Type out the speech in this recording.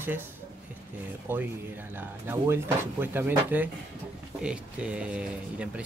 Hoy era la vuelta supuestamente, y la empresa.